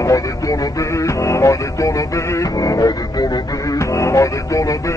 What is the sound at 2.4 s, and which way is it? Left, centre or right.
Music, left.